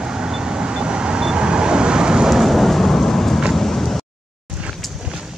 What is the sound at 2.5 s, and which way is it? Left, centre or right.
Thunder, centre.